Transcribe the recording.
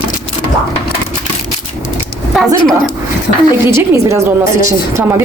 Hazır mı? Bekleyecek miyiz biraz donması için? Tamam.